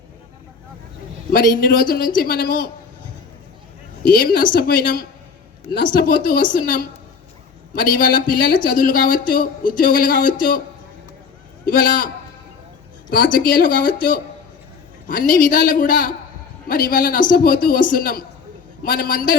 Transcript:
మరి ఇన్ని రోజుల నుంచి మనము ఏం నష్టపోయినాం, నష్టపోతూ వస్తున్నాం. మరి ఇవాళ పిల్లల చదువులు కావచ్చు, ఉద్యోగాలు కావచ్చు, ఇవాళ రాజకీయాలు కావచ్చు, అన్ని విధాలు కూడా మరి ఇవాళ నష్టపోతూ వస్తున్నాం. మనమందరం.